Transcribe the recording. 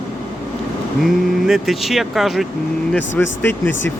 Не тече, як кажуть, не свистить, не.